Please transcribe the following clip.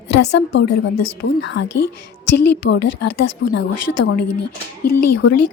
Rasam powder 1 spoon, ಹಾಗೆ chilli powder ಅರ್ಧ spoon ಆಗುವಷ್ಟು ತೊಗೊಂಡಿದ್ದೀನಿ. ಇಲ್ಲಿ ಹುರುಳಿ.